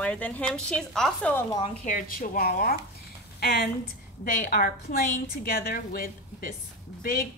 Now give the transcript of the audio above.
Than him. She's also a long-haired Chihuahua, and they are playing together with this big